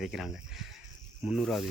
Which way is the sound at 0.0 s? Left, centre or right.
Centre.